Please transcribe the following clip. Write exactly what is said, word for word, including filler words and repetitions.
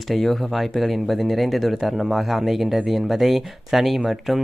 யோக வாய்ப்புகள் என்பது நிறைந்ததொரு தருணமாக அமைகின்றது என்பதை சனி மற்றும்.